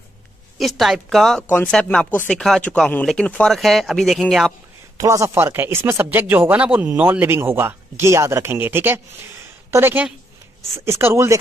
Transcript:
इस टाइप का कॉन्सेप्ट मैं आपको सिखा चुका हूं, लेकिन फ़र्क है, अभी देखेंगे आप, थोड़ा सा फ़र्क है। इसमें सब्जेक्ट जो होगा ना वो नॉन लिविंग होगा, ये याद रखेंगे, ठीक है। तो देखें इसका रूल देख।